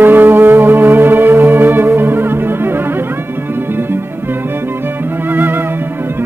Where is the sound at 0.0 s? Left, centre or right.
Right.